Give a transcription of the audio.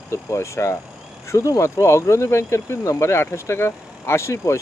পয়সা। শুধুমাত্র অগ্রণী ব্যাংকের পিন নাম্বারে 28 টাকা 80 পয়সা।